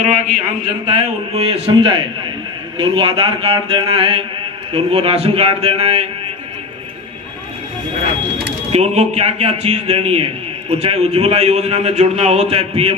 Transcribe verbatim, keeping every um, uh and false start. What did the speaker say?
की आम जनता है उनको ये समझाए कि उनको आधार कार्ड देना है, कि उनको राशन कार्ड देना है, कि उनको क्या क्या चीज देनी है। वो चाहे उज्ज्वला योजना में जुड़ना हो, चाहे पीएम।